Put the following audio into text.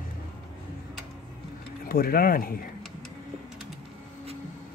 And put it on here.